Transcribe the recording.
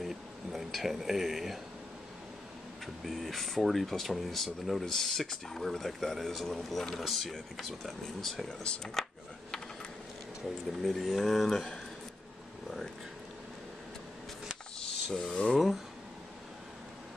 8, 9, 10A, which would be 40 plus 20, so the note is 60, wherever the heck that is, a little below middle C, I think is what that means. Hang on a sec. I gotta plug the MIDI in, like so.